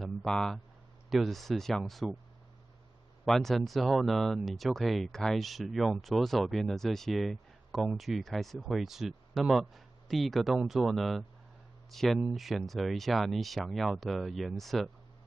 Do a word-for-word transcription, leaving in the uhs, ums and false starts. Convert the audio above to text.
乘八，六十四像素。完成之后呢，你就可以开始用左手边的这些工具开始绘制。那么第一个动作呢，先选择一下你想要的颜色。